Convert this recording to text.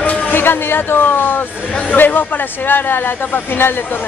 ¿Qué candidatos ves vos para llegar a la etapa final del torneo?